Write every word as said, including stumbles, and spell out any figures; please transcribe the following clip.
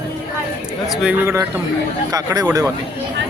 याच वेगवेगळे आयटम, काकडे वडेवाले.